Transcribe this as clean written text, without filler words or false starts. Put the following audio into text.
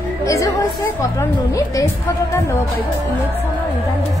এইযোৰ হৈছে কটন নুনি, 2300 টকাত ল'ব পাৰিব। ইলেকশ্যনৰ ৰিজাল্ট।